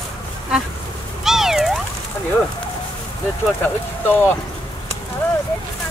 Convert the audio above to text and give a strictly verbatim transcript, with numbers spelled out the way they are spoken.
À. Anh nhớ, để cho cả ít to.